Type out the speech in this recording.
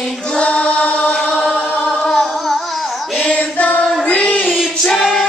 Glow in the reaches.